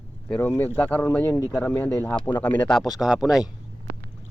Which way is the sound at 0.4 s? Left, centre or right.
Left.